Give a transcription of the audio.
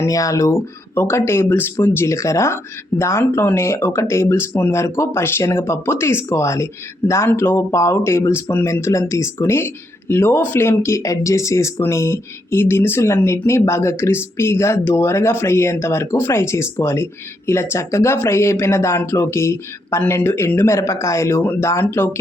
ధనియాలు, 1 table spoon జీలకర్ర, దాంట్లోనే 1 టేబుల్ స్పూన్ వరకు పచ్చిశనగపప్పు తీసుకోవాలి. దాంట్లో పావు టేబుల్ స్పూన్ మెంతులను తీసుకుని లో ఫ్లేమ్కి అడ్జస్ట్ చేసుకుని ఈ దినుసులన్నింటినీ బాగా క్రిస్పీగా దోరగా ఫ్రై అయ్యేంత వరకు ఫ్రై చేసుకోవాలి. ఇలా చక్కగా ఫ్రై అయిపోయిన దాంట్లోకి 12 ఎండుమిరపకాయలు, దాంట్లోకి.